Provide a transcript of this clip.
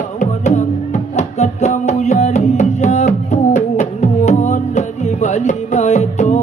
Angkat kamu jari 10 on, lima-lima etong.